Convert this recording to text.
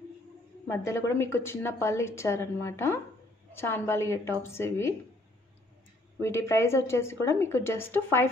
మధ్యలో కూడా మీకు చిన్న పళ్ళు ఇచ్చారనమాట. చాన్బాలి ఇయర్ టాప్స్ ఇవి. వీటి ప్రైస్ వచ్చేసి కూడా మీకు జస్ట్ 5.